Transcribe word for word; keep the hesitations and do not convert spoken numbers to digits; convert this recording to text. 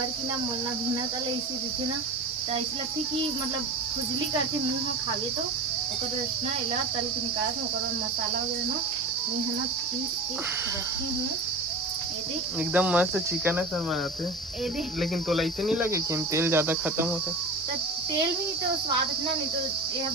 कि ना मोला भी ना तले ऐसे दिखे ना तो ऐसे लगती कि मतलब खुजली करते मुंह में खावे तो ओकर ना एला तल के निकाल ओकर बाद मसाला वगैरह ना मैं है ना पीस के रखे हूँ। ये दे। एकदम मस्त चिकन है सर बनाते। ये दे। लेकिन तोला ऐसे नहीं लगे कि हम तेल ज्यादा खत्म होता? तो तेल भी तो स्वाद इतना नहीं तो ये।